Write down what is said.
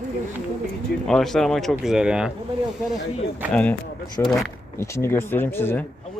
Araçlar ama çok güzel ya. Yani şöyle içini göstereyim size.